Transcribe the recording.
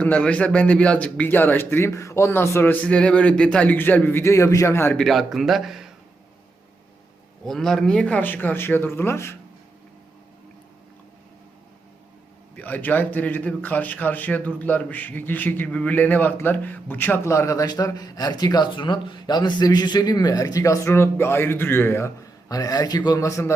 Arkadaşlar, ben de birazcık bilgi araştırayım. Ondan sonra sizlere böyle detaylı güzel bir video yapacağım her biri hakkında. Onlar niye karşı karşıya durdular? Bir acayip derecede bir karşı karşıya durdular. Bir şekil şekil birbirlerine baktılar. Bıçakla arkadaşlar, erkek astronot. Yalnız size bir şey söyleyeyim mi? Erkek astronot bir ayrı duruyor ya. Hani erkek olmasının da